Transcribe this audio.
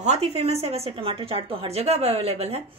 बहुत ही फेमस है। वैसे टमाटर चाट तो हर जगह अवेलेबल है।